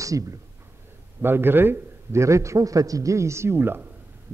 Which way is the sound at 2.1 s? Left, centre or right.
Right.